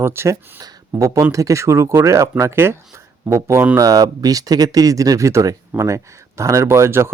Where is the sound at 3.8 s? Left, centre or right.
Right.